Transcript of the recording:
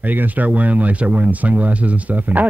Are you going to start wearing sunglasses and stuff? And Oh,